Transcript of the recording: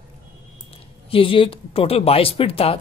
ये जो total 22 feet था।